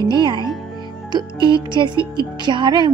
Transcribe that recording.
लेने आए तो एक जैसे 11।